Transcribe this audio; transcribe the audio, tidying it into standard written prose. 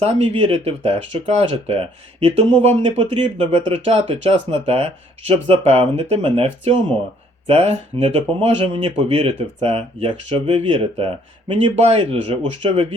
Самі вірите в те, що кажете, і тому вам не потрібно витрачати час на те, щоб запевнити мене в цьому. Це не допоможе мені повірити в це, якщо ви вірите. Мені байдуже, у що ви